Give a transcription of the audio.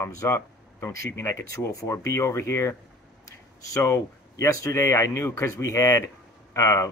Thumbs up. Don't treat me like a 204B over here. So yesterday I knew because we had